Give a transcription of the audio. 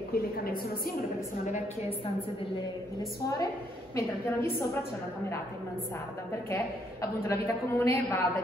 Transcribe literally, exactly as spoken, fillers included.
Qui le camere sono singole perché sono le vecchie stanze delle, delle suore, mentre al piano di sopra c'è una camerata in mansarda, perché appunto la vita comune va dagli